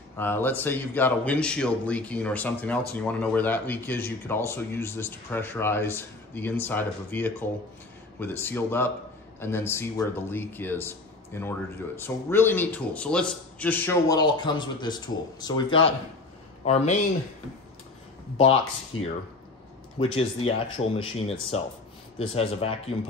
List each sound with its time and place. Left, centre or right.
0.2 s a man's voice: centre
20.0 s speech: centre